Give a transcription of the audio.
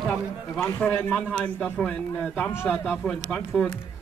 Haben. Wir waren vorher in Mannheim, davor in Darmstadt, davor in Frankfurt.